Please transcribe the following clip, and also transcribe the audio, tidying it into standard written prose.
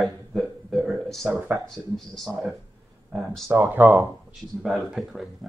That are so affected, and this is the site of Star Carr, which is in the Vale of Pickering.